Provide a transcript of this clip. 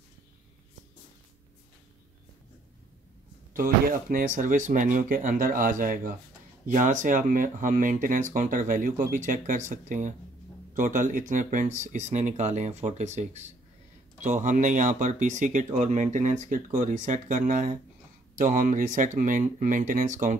तो ये अपने सर्विस मेन्यू के अंदर आ जाएगा। यहाँ से अब हम maintenance counter value को भी चेक कर सकते हैं। टोटल इतने प्रिंट्स इसने निकाले हैं 46। तो हमने यहाँ पर पीसी किट और मेंटेनेंस किट को रीसेट करना है। तो हम reset maintenance counter.